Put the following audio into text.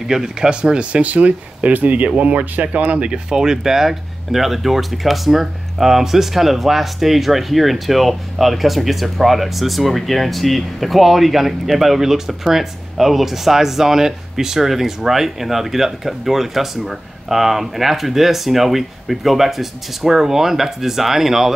To go to the customers, essentially. They just need to get one more check on them. They get folded, bagged, and they're out the door to the customer. So this is kind of the last stage right here until the customer gets their product. So this is where we guarantee the quality. Everybody overlooks the prints, overlooks the sizes on it, be sure everything's right, and to get out the door to the customer. And after this, you know, we go back to square one, back to designing and all.